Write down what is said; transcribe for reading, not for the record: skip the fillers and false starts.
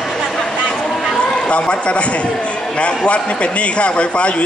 ตามวัดก็ได้ นะวัดนี่เป็นหนี้ค่าไฟฟ้าอยู่